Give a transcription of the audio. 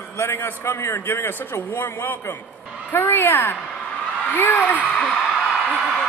Letting us come here and giving us such a warm welcome. Korea, you.